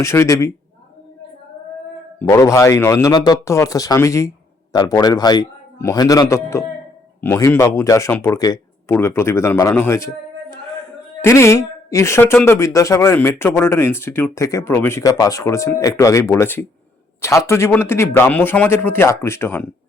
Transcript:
ভুবনেশ্বরী দেবী, বড় ভাই নরেন্দ্রনাথ দত্ত অর্থাৎ স্বামীজি, তারপরের ভাই মহেন্দ্রনাথ দত্ত মহিমবাবু, যার সম্পর্কে পূর্বে প্রতিবেদন বানানো হয়েছে। তিনি ঈশ্বরচন্দ্র বিদ্যাসাগরের মেট্রোপলিটন ইনস্টিটিউট থেকে প্রবেশিকা পাশ করেছেন, একটু আগেই বলেছি। ছাত্র জীবনে তিনি ব্রাহ্ম সমাজের প্রতি আকৃষ্ট হন।